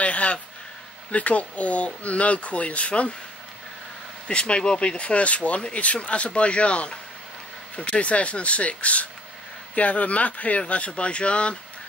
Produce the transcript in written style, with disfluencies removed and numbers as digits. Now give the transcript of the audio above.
I have little or no coins from. This may well be the first one. It's from Azerbaijan, from 2006. You have a map here of Azerbaijan.